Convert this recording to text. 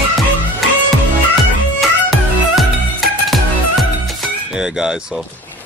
Yeah, guys, so.